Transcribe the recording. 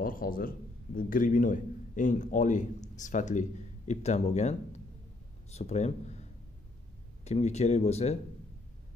Hozir bu гребенной, eng oliy sifatli ipdan bo'lgan Supreme. Kimga kerak bo'lsa.